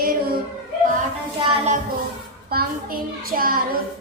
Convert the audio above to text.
వేరు పాఠశాలకు పంపించారు.